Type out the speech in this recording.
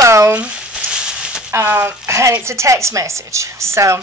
phone, and it's a text message. So.